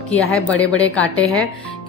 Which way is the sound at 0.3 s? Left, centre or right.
Centre.